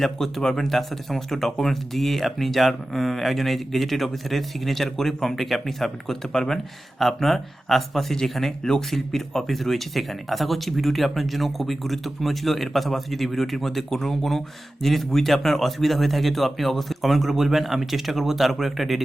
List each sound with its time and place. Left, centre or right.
0.0 s speech: centre